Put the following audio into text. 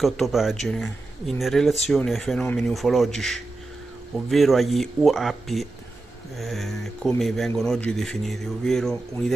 8 pagine in relazione ai fenomeni ufologici, ovvero agli UAP, come vengono oggi definiti, ovvero